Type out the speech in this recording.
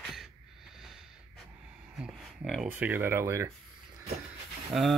Yeah, we'll figure that out later.